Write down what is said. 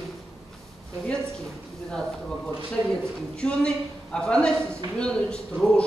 Советский, 12 года, советский ученый Афанасий Семенович Трошин.